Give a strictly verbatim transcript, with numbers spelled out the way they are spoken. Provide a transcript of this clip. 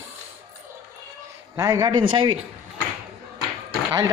લાય ગાડીને સાવી. હાલ.